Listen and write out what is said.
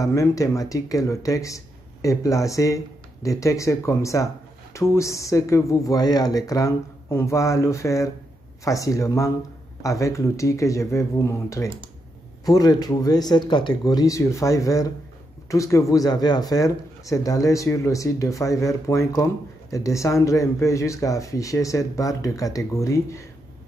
Même thématique que le texte et placer des textes comme ça. Tout ce que vous voyez à l'écran, on va le faire facilement avec l'outil que je vais vous montrer. Pour retrouver cette catégorie sur Fiverr, tout ce que vous avez à faire, c'est d'aller sur le site de fiverr.com et descendre un peu jusqu'à afficher cette barre de catégorie.